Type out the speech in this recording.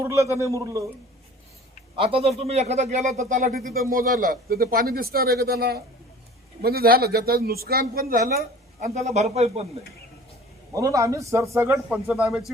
मुरलं का नाही मुरलं? आता जर तुम्ही एखादा गेला तर तलाठी तिथं मोजायला तर ते पाणी दिसणार आहे का त्याला? म्हणजे झालं, ज्याचं नुकसान पण झालं आणि त्याला भरपाई पण नाही. म्हणून आम्ही सरसगट पंचनाम्याची.